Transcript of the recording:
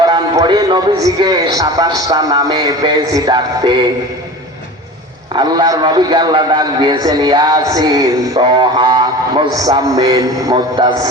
কোরআন পড়ে নবীজিকে 27টা নামে পেয়েছি ডাকতে। আল্লাহর নবীকে আল্লাহ ডাক দিয়েছেন ইয়াসিন, তোহা, মুজাম্মিল, মুদ্দাসসির।